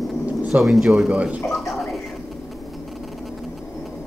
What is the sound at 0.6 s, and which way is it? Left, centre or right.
Speech, centre.